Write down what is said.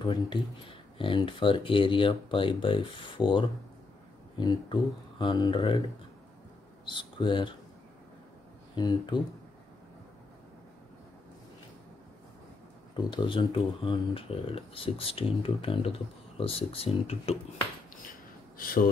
20, and for area pi by 4 into 100 square into 2260 into 10 to the power 6 into 2. So